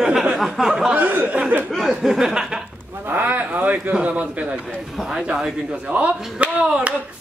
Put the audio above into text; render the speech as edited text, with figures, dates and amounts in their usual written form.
はい、葵くんがまずペナルティです。はい、じゃあ葵くんいきますよ。5、6。